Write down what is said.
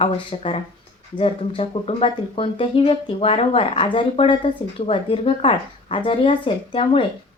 अवश्य करा. जर तुमच्या कुटुंबातील कोणत्याही व्यक्ती वारंवार आजारी पडत असेल किंवा दीर्घकाळ आजारी असेल, त्यामुळे.